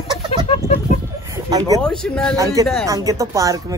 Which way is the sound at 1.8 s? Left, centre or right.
Centre.